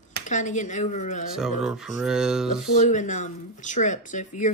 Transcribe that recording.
Kind of getting over Salvador Perez. The flu and strep. So if you're